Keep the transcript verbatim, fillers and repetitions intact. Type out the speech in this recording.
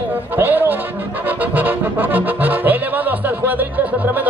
Pero elevado hasta el cuadrito este tremendo.